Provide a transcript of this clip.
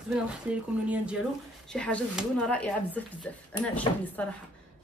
زوينة، نحط لكم le lien ديالو، شي حاجة زوينة رائعة بزاف بزاف، أنا عجبني الصراحة.